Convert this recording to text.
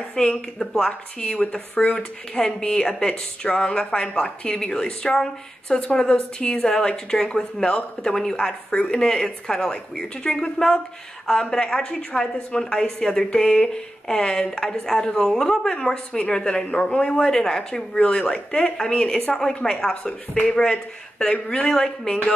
I think the black tea with the fruit can be a bit strong. I find black tea to be really strong. So it's one of those teas that I like to drink with milk, but then when you add fruit in it, it's kind of like weird to drink with milk. But I actually tried this one iced the other day, and I just added a little bit more sweetener than I normally would, and I actually really liked it. I mean, it's not like my absolute favorite, but I really like mango.